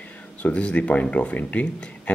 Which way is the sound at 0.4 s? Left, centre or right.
Left.